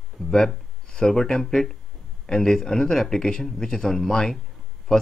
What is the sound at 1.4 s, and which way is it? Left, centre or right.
Speech, centre.